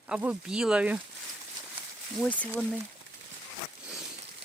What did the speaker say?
Або білою. Ось вони.